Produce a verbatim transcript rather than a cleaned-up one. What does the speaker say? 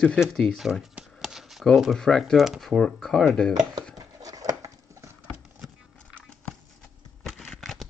To fifty, sorry. Gold refractor for Cardiff.